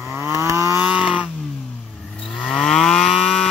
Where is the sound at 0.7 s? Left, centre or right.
Centre.